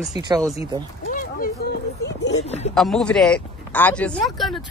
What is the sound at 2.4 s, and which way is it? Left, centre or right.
Speech, left.